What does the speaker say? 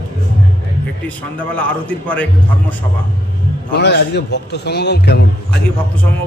একটি সন্ধ্যাবেলা আরতির পরে একটি ধর্মসভা। মহারাজ, আজকে ভক্ত সমাগম কেমন? আজকে ভক্ত সমাগম।